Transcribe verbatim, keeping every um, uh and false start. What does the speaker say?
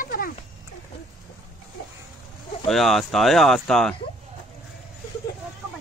اوئے آہستہ اوئے آہستہ۔